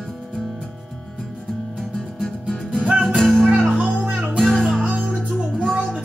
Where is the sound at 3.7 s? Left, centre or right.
Right.